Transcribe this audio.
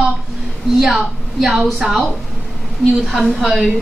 右手要褪去。